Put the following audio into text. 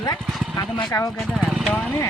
આ તો મારા કાકો કહેતા હતા, તો ને.